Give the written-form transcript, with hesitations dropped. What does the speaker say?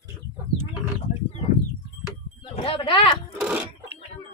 มาเด้อมาเด้อ